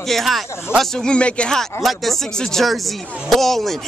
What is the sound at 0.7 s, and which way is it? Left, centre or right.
Speech, centre.